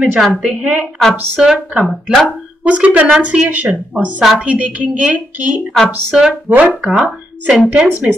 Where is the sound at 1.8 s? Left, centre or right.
Centre.